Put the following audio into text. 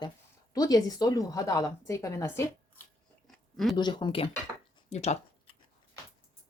Тут я зі соллю вгадала. Це і кам'яна сіль. Дуже хрумкі. Дівчат.